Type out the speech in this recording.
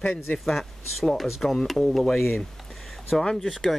Depends if that slot has gone all the way in. So I'm just going